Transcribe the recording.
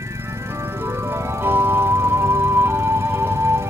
(no speech)